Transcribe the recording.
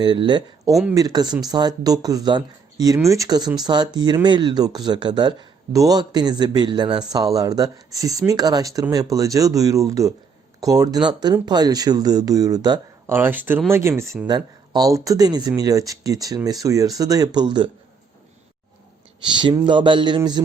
Ile 11 Kasım saat 9'dan 23 Kasım saat 20.59'a kadar Doğu Akdeniz'de belirlenen sahalarda sismik araştırma yapılacağı duyuruldu. Koordinatların paylaşıldığı duyuruda araştırma gemisinden 6 deniz mili açık geçilmesi uyarısı da yapıldı. Şimdi haberlerimizin